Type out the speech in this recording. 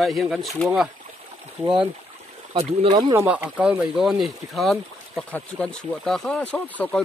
Hian kan chhuang a, tikhuan a duhna lam lamah a kal mai dawn a ni. Tikhan pakhat chu kan chhuah ta kha, saw saw kal.